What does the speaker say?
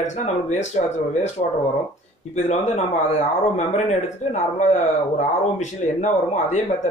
ஆயிடுச்சுன்னா நம்மளுக்கு waste water வரும். இப்போ இதில் வந்து நம்ம அதை ஆர்ஓ மெம்பரேன் எடுத்துட்டு நார்மலாக ஒரு ஆர்ஓ மிஷினில் என்ன வருமோ அதே மெத்தட்.